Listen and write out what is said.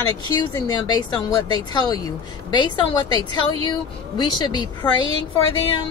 Accusing them based on what they tell you. Based on what they tell you, we should be praying for them.